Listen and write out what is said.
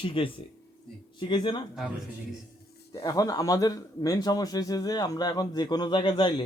শিখাইছে, শিখাইছে না? অবশ্যই শিখেছি। এখন আমাদের মেইন সমস্যা হচ্ছে যে আমরা এখন যে কোনো জায়গায় যাইলে।